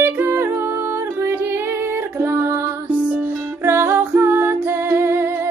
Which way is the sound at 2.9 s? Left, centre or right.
Right.